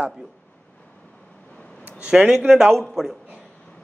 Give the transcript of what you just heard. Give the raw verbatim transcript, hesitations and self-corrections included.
આપ્યું. શ્રેણિકને ડાઉટ પડ્યો.